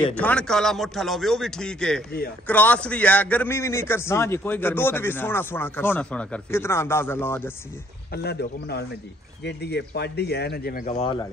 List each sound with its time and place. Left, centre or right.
0.0 s a man's voice: centre
8.1 s speech: left
11.0 s speech: left